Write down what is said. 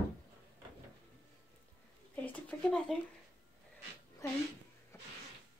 There's the freaking bathroom. Okay.